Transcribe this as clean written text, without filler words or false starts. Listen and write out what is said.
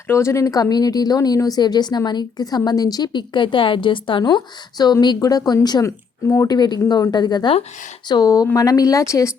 రోజు నేను కమ్యూనిటీలో నేను సేవ్ చేసిన మనీకి సంబంధించి పిక్ అయితే యాడ్ చేస్తాను. సో మీకు కూడా కొంచెం మోటివేటింగ్గా ఉంటుంది కదా. సో మనం ఇలా చేస్తూ.